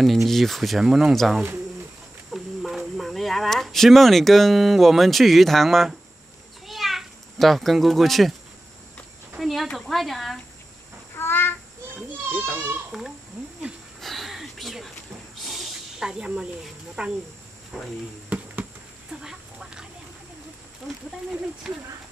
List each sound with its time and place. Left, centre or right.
0.3 s speech: centre
6.6 s a sound: centre
9.4 s cricket: centre
9.8 s speech: centre
11.1 s child singing: left
12.5 s a sound: right
14.0 s a sound: centre
15.4 s snake: centre
17.0 s speech: centre
17.7 s speech: centre
18.3 s insect: right
19.2 s duck: centre
21.7 s speech: centre